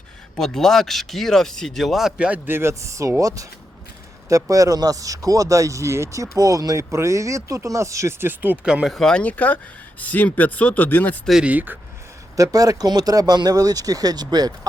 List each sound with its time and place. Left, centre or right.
0.3 s speech: centre
2.1 s speech: centre
2.5 s speech: right
8.2 s speech: right
8.6 s speech: centre
8.9 s speech: centre
9.2 s speech: centre
11.4 s speech: right
12.4 s speech: right